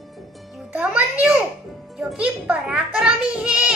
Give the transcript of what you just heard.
युधामन्यु जो कि पराक्रमी है।